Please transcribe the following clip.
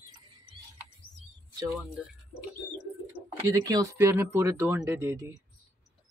जाओ अंदर। ये देखिए उस पेयर ने पूरे 2 अंडे दे दिए।